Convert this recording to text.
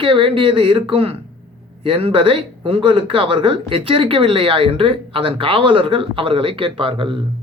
வேண்டியது இருக்கும் என்பதை உங்களுக்கு அவர்கள் எச்சரிக்கவில்லையா என்று அதன் காவலர்கள் அவர்களை கேட்பார்கள்.